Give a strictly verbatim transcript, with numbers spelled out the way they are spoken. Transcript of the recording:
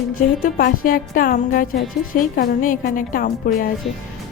যেহেতু পাশে একটা আম গাছ আছে, সেই কারণে এখানে একটা আম পড়ে আছে।